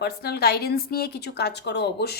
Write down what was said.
Personal guidance নিয়ে কিছু কাজ করো অবশ্যই।